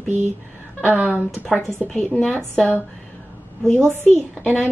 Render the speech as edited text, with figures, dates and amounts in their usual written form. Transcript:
To participate in that. So we will see. And I'm